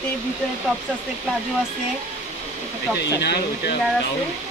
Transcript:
ভিতরে টপস আছে, প্লাজো আছে, টপস আছে, ইনার আছে।